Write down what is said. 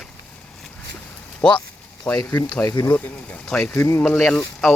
เพราะถอยขึ้น ถอยขึ้นรถ ถอยขึ้น มันแล่นเอา